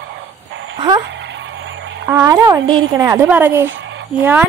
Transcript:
ആ, ആരാ വണ്ടി ഇരിക്കണേ അത് പറഞ്ഞേ. ഞാൻ.